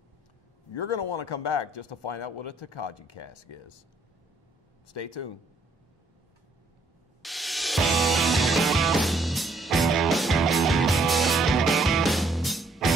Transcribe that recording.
You're going to want to come back just to find out what a Tokaji cask is. Stay tuned.